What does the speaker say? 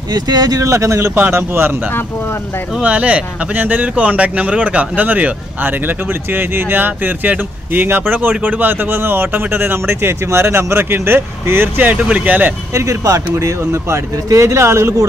ഈ സ്റ്റേജുകളിലൊക്കെ നിങ്ങൾ പാടാൻ പോവാറുണ്ടോ? പോവാറുണ്ടായിരുന്നു. ഓ അല്ലേ? അപ്പൊ ഞാൻ എന്തായാലും ഒരു കോൺടാക്ട് നമ്പർ കൊടുക്കാം. എന്താണെന്നറിയോ, ആരെങ്കിലൊക്കെ വിളിച്ചു കഴിഞ്ഞ് കഴിഞ്ഞാൽ തീർച്ചയായിട്ടും ഈങ്ങാപ്പുഴ കോഴിക്കോട് ഭാഗത്തൊക്കെ വന്ന് ഓട്ടം വിട്ടത് നമ്മുടെ ചേച്ചിമാരെ നമ്പറൊക്കെ ഉണ്ട്, തീർച്ചയായിട്ടും വിളിക്കാം അല്ലേ? എനിക്കൊരു പാട്ടും കൂടി ഒന്ന് പാടിത്തരും. സ്റ്റേജിലെ ആളുകൾ കൂടുതൽ.